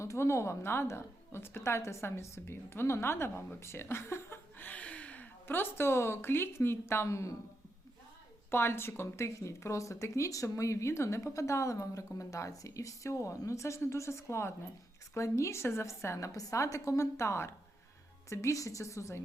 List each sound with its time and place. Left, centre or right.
0.0 s speech: left
8.4 s speech: left